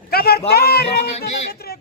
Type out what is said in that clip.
ఖబర్దార్.